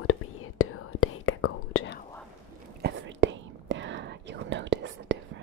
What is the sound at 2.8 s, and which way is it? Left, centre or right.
Whispering, right.